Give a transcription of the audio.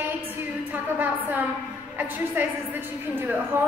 To talk about some exercises that you can do at home.